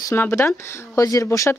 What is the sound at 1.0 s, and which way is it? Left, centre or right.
Speech, left.